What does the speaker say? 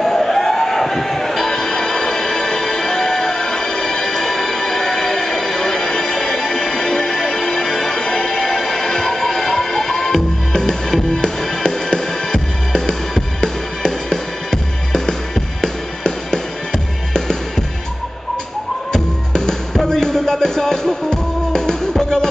Brother, you the got the Taj Mahal. But girl,